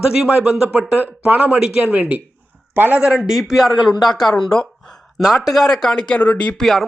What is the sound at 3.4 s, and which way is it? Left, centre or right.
Speech, centre.